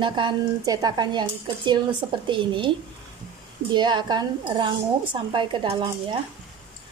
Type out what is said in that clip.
Gunakan cetakan yang kecil seperti ini, dia akan rangup sampai ke dalam ya.